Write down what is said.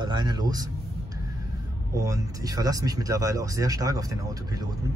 Alleine los. Und ich verlasse mich mittlerweile auch sehr stark auf den Autopiloten.